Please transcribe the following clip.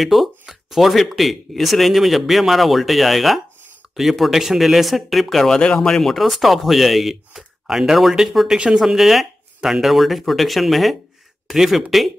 To 450 इस range में जब भी हमारा वोल्टेज आएगा तो ये प्रोटेक्शन रिले से ट्रिप करवा देगा, हमारी मोटर स्टॉप हो जाएगी। Under voltage protection समझा जाए तो under voltage protection में है 350।